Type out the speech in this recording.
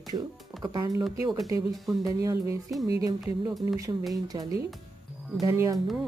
ఒక ప్యాన్లోకి 1 table spoon ధనియాలు వేసి మీడియం ఫ్లేమ్లో 1 నిమిషం వేయించాలి. ధనియాలను